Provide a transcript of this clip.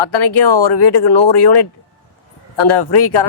அத்தனைக்கும் ஒரு வீட்டுக்கு 100 யூனிட் அந்த ஃப்ரீ கரண்ட்.